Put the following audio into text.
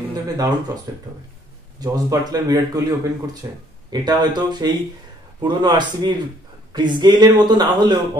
কিন্তু একটা দারুণ প্রসপেক্ট হবে। Jos Buttler Virat Kohli open করছে, এটা হয়তো সেই পুরোনো আরসিবির ক্রিস গেইলের মতো না হলেও।